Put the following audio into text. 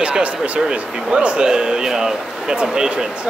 His customer service if he wants to, you know, get some patrons.